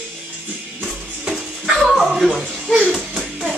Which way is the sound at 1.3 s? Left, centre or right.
Centre.